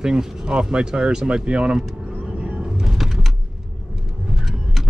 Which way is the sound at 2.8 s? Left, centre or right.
Centre.